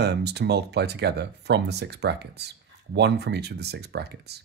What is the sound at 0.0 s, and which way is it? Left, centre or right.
Speech, right.